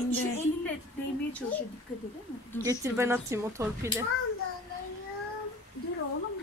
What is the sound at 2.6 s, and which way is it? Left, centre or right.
Speech, centre.